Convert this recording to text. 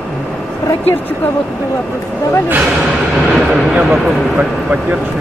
Про Керчь у кого-то был вопрос задавали? Нет, у меня вопрос был по Керчи.